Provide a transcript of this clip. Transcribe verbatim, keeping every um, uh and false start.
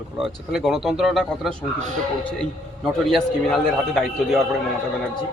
করা হচ্ছে। তাহলে গণতন্ত্রটা কতটা সংকুচিত করছে এই নটোরিয়াস ক্রিমিনালদের হাতে দায়িত্ব দেওয়ার পরে মমতা ব্যানার্জি?